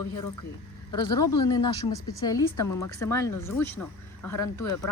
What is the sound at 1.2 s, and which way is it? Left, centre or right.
Speech, left.